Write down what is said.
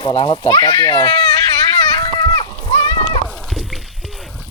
ขอล้างรถก่อนแป๊บเดียว